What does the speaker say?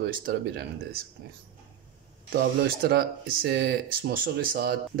तो इस तरह भी रहने दे सकते हैं। तो आप लोग इस तरह इसे समोसों के साथ।